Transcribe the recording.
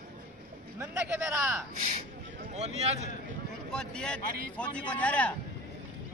मन्ने के मेरा ओ नहीं आज उनको दिए फौजी को नहीं आ रहा।